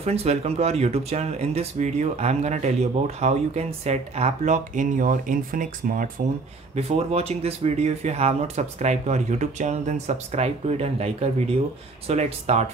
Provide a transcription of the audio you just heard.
Friends, welcome to our YouTube channel. In this video, I'm gonna tell you about how you can set AppLock in your Infinix smartphone. Before watching this video, if you have not subscribed to our YouTube channel, then subscribe to it and like our video. So let's start.